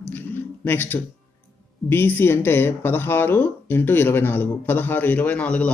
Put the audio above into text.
Next BC అంటే 16 into 24, 16 24.